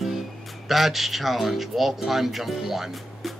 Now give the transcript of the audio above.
Badge challenge, wall climb, jump 1.